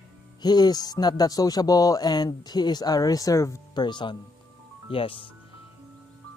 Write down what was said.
He is not that sociable and he is a reserved person. Yes.